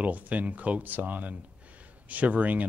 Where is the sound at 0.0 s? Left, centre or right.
Right.